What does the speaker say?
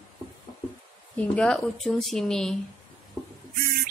Hingga ujung sini.